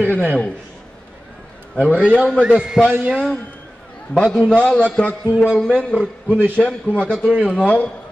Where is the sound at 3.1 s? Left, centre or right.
Centre.